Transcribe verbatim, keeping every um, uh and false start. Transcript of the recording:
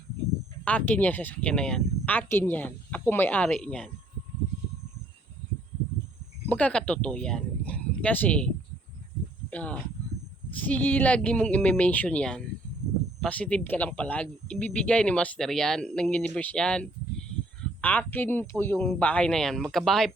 Akin yan sasakyan na yan. Akin yan. Ako may-ari niyan. Magkakatotoo yan. Kasi, ah, sige lagi mong i-mention yan. Positive ka lang palagi. Ibibigay ni Master yan, ng universe yan. Akin po yung bahay na yan. Magkabahay.